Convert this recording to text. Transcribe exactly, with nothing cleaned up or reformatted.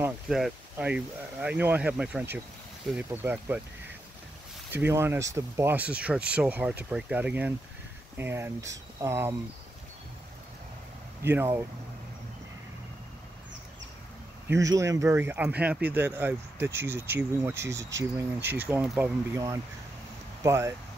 That I I know I have my friendship with April Beck, but to be honest, the boss has tried so hard to break that again, and um, you know, usually I'm very I'm happy that I've that she's achieving what she's achieving and she's going above and beyond, but.